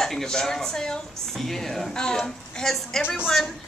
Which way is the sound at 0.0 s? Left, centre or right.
Centre.